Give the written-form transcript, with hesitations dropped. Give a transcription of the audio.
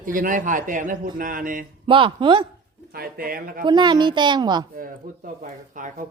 อีกน้อยขายแตงได้พูดนาเนี่ย บ่เฮ้ ขายแตงแล้วก็ คุณหน้ามีแตงบ่ เออพูดต่อไปก็ขายข้าว